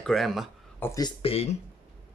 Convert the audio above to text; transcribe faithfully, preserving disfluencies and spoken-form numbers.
Diagram of this pain.